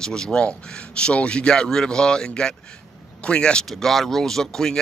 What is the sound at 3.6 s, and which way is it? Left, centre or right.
Speech, centre.